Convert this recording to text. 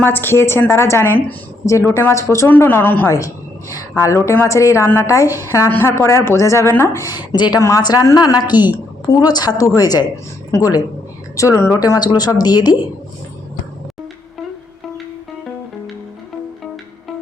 মাছ খেয়েছেন তারা জানেন যে লোটে মাছ প্রচণ্ড নরম হয়। আর লোটে মাছের এই রান্নাটাই রান্নার পরে আর বোঝা যাবে না যে এটা মাছ রান্না না কি, পুরো ছাতু হয়ে যায় গলে। চলুন লোটে মাছগুলো সব দিয়ে দিই।